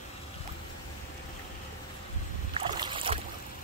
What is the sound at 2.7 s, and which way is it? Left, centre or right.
Boat, right.